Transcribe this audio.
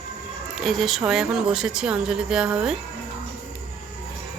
এই যে সবাই এখন বসেছি, অঞ্জলি দেওয়া হবে।